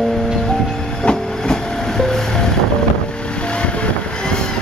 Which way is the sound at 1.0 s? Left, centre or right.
Centre.